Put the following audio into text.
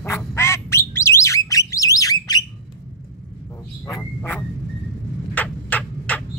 (no speech)